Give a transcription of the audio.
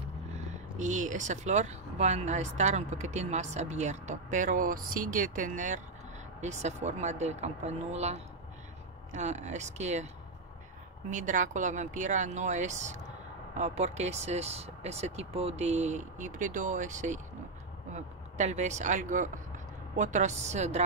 Y esa flor van a estar un poquitín más abierto, pero sigue tener esa forma de campanula. Es que mi Drácula vampira no es porque ese tipo de híbrido, tal vez algo otros.